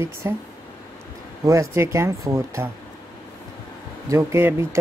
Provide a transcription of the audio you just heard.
6 है, वो SJCAM 4 था, जो कि अभी तक।